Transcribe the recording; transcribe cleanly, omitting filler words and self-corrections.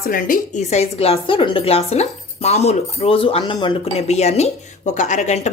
అండి, ఈ size glass 2 గ్లాసుల మామూలు రోజు అన్నం వండుకునే బియ్యాన్ని ఒక అరగంట.